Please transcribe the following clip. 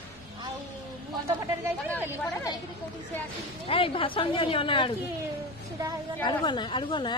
ଆଉ ମୁଁ ଅଟୋ ଫଟୋରେ ଯାଇପାରିବନି? ଯାଇକିରି କୋଉଠି ସେ ଆସିକି। ଏଇ ଭାଷଣ ଦିଅନି, ଅନା ଆଡ଼କୁ। ଛିଡ଼ା ହେଇଗଲା। ଆଡ଼କୁ ନା, ଆଡ଼କୁ ନା।